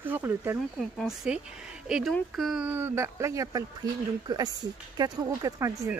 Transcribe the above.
Toujours le talon compensé. Et donc, là, il n'y a pas le prix. Donc, ah si, 4,99 €.